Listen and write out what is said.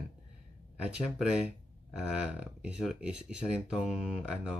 At syempre, isa rin tong ano,